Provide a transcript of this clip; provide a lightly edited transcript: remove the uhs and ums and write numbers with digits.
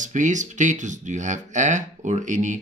Space potatoes. Do you have a or any؟